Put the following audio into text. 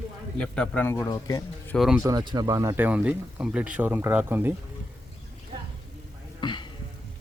Left apron కూడా okay. షోరూమ్తో వచ్చిన బానటే ఉంది. Complete showroom track ఉంది.